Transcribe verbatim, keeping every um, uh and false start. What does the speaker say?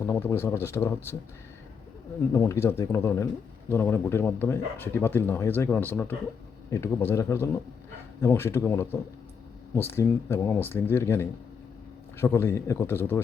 মতো পরিচালনা করার চেষ্টা করা হচ্ছে, এমনকি যাতে কোনো ধরনের জনগণের ভোটের মাধ্যমে সেটি বাতিল না হয়ে যায়, কোরআন সুন্নাহটুকু এটুকু বজায় রাখার জন্য। এবং সেটুকু মূলত মুসলিম এবং অমুসলিমদের জ্ঞানী সকলেই একত্রে যৌথ।